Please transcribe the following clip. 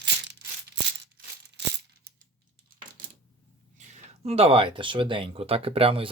Ну, давайте швиденько, так і прямо і.